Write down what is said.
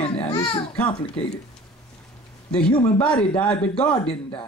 Now, this is complicated. The human body died, but God didn't die.